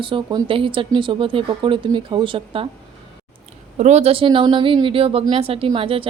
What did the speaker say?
असो, कोणत्याही चटणीसोबत हे पकोडे तुम्ही खाऊ शकता. रोज असे नवनवीन व्हिडिओ बघण्यासाठी माझ्या.